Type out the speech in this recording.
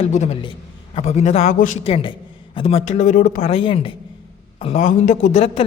അത്ഭുതമല്ലേ? അപ്പോൾ പിന്നെ അത് ആഘോഷിക്കേണ്ടേ? അത് മറ്റുള്ളവരോട് പറയേണ്ടേ? അള്ളാഹുവിന്റെ കുദ്രത്തല്ലേ?